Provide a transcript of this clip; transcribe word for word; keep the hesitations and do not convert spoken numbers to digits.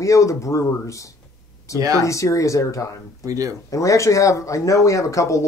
We owe the Brewers some Yeah. pretty serious airtime. We do. And we actually have, I know we have a couple.